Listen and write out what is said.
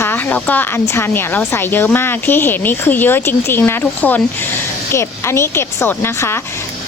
แล้วก็อัญชันเนี่ยเราใส่เยอะมากที่เห็นนี่คือเยอะจริง ๆ นะทุกคน เก็บอันนี้เก็บสดนะคะ